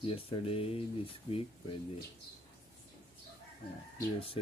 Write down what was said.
Yesterday, this week, pwede. Clear.